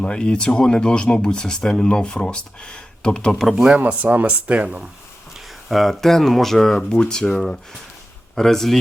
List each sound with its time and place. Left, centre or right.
0.0 s speech: centre
3.8 s speech: right
5.6 s speech: centre